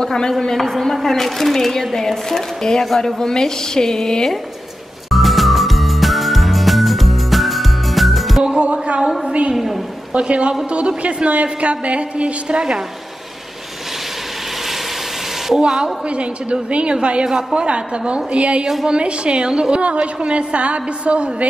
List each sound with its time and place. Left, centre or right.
0.0 s speech: centre
5.1 s music: centre
8.5 s music: right
9.5 s a woman's voice: centre
10.1 s a woman's voice: right
15.6 s a woman's voice: centre
17.3 s a woman's voice: centre
17.6 s a woman's voice: right